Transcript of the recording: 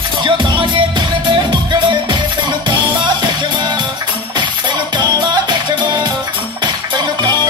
جو داغے چن دے ٹکڑے تے تینوں کالا چشمہ، تینوں کالا چشمہ، تینوں کالا۔